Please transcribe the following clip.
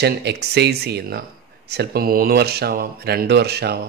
Exercise ചെയ്യുന്ന, ചിലപ്പോൾ 3 വർഷമാവാം, 2 വർഷമാവാം.